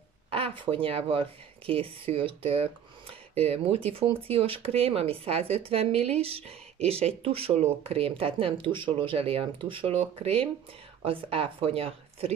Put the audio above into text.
Áfonyával készült multifunkciós krém, ami 150 millis, és egy tusoló krém, tehát nem tusoló zselé, hanem tusoló krém, az áfonya.